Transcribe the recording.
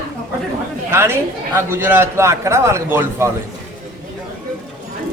కానీ ఆ గుజరాత్లో అక్కడ వాళ్ళకి బోల్డ్ ఫాలోయింగ్.